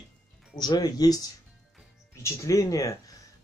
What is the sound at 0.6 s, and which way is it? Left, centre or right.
Speech, left.